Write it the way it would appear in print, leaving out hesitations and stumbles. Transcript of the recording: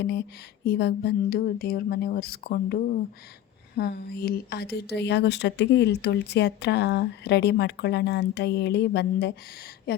ಇವಾಗ ಬಂದು ದೇವ್ರ ಮನೆ ಒರೆಸ್ಕೊಂಡು ಇಲ್ಲಿ ಅದು ಡ್ರೈ ಆಗೋಷ್ಟೊತ್ತಿಗೆ ಇಲ್ಲಿ ತುಳಸಿ ಹತ್ರ ರೆಡಿ ಮಾಡ್ಕೊಳ್ಳೋಣ ಅಂತ ಹೇಳಿ ಬಂದೆ.